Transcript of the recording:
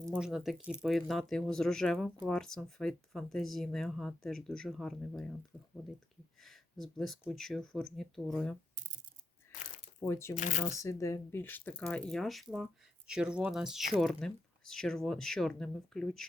Можна такий поєднати його з рожевим кварцем, фантазійний агат, теж дуже гарний варіант виходить такий з блискучою фурнітурою. Потім у нас іде більш така яшма, червона з чорним, з чорними включеннями.